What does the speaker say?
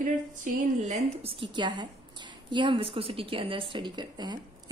Chain length उसकी क्या है, ये हम विस्कोसिटी के अंदर स्टडी करते हैं।